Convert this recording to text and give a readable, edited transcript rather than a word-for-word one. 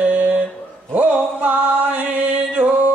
ओ माही जो।